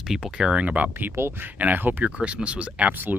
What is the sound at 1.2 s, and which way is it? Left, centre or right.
Speech, right.